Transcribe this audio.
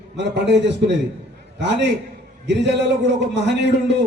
మన పండుగ చేసుకునేది. కానీ గిరిజనులలో కూడా ఒక మహనీయుడు.